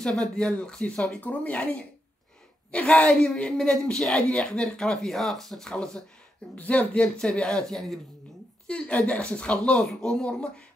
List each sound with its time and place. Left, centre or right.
0.0 s speech: centre
6.5 s speech: left
7.0 s speech: centre